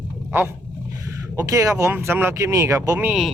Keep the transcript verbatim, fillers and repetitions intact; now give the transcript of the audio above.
เอา โอเคครับผมสำหรับคลิปนี้กับบ่มี